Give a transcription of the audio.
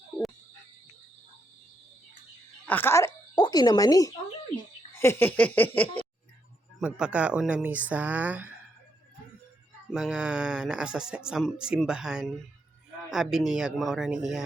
Aka, okay naman eh. Magpakaon na mi sa mga naa sa simbahan. Abi niyag maura ni iya.